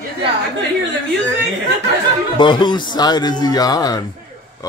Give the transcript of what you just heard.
Yeah, I couldn't hear the music. But whose side is he on?